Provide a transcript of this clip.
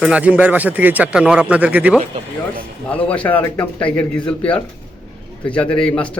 তো নাজিম ভাইয়ের বাসা থেকে এই চারটা নর আপনাদেরকে দিব। ভালোবাসার আরেক নাম টাইগার গিজেল পেয়ার। তো যাদের এই মাস্টার।